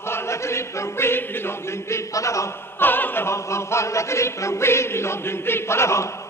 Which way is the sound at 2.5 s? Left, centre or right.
Left.